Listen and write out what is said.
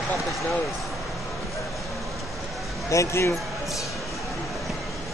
Up his nose. Thank you.